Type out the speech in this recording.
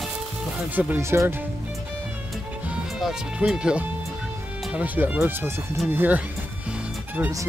Behind somebody's yard. Oh, it's between two. I bet you that road's supposed to continue here.